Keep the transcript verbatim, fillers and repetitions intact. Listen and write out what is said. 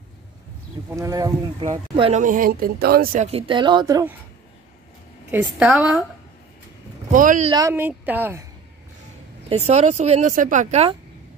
Y ponerle algún plato. Bueno, mi gente, entonces aquí está el otro que estaba por la mitad. Tesoro subiéndose para acá.